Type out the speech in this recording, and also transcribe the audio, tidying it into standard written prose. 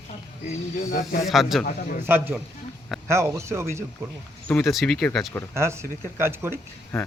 সাতজন। সাতজন। হ্যাঁ, অবশ্যই অভিযোগ করব। তুমি তো সিভিকের কাজ করো। হ্যাঁ, সিভিকের কাজ করি। হ্যাঁ।